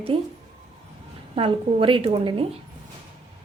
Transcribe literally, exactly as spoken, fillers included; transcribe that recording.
ನಾಲ್ಕೂವರೆ ಇಟ್ಕೊಂಡಿನಿ.